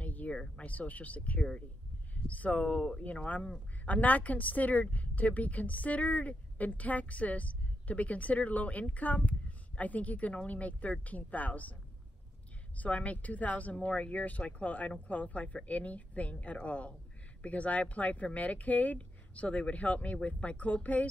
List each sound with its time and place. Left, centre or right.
0.0 s a sound: left
0.6 s a woman's voice: left
12.7 s a woman's voice: left